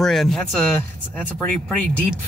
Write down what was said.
That's a pretty deep.